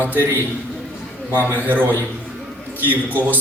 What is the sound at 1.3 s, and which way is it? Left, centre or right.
A man's voice, right.